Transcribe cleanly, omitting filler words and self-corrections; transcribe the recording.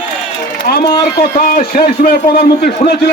আমার কথা সেই সময় প্রধানমন্ত্রী শুনেছিলেন।